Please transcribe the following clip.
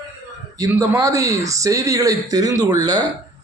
இந்த மாதிரி செய்திகளை தெரிந்து கொள்ள.